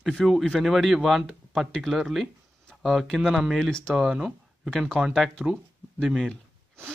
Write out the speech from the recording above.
If anybody want particularly, కింద నా mail ఇస్తాను, you can contact through the mail.